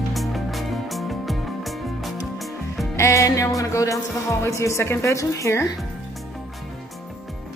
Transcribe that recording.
And now we're gonna go down to the hallway to your second bedroom here.